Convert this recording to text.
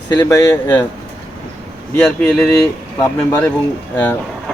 সেলিম ভাই বিআরপিএল এরই club member এবং।